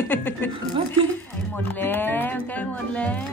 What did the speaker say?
ใกล้หมดแล้วใกล้หมดแล้